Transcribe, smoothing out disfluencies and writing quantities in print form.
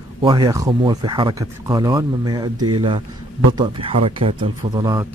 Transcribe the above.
وهي خمول في حركة القولون، مما يؤدي إلى بطء في حركة الفضلات.